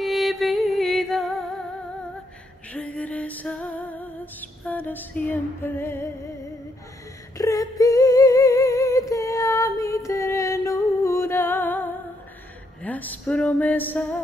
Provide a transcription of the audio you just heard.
Mi vida, regresas para siempre. Repite a mi ternura las promesas.